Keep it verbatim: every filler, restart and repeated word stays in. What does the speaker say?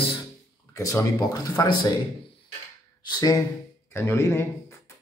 Che sono ipocriti farisei. Sì, cagnolini.